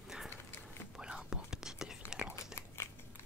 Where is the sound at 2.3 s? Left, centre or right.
Left.